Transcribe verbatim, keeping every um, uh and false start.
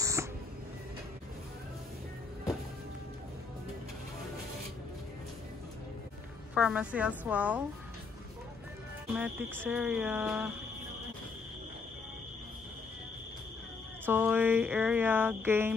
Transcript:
Pharmacy as well. Cosmetics area. Toy area, game.